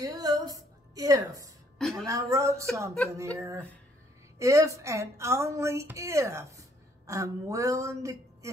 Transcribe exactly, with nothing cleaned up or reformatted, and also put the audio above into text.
If, if, and I wrote something here, if and only if I'm willing to.